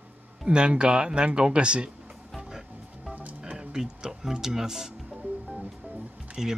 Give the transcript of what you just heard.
なんかおかしい。ビッと抜きます。入れ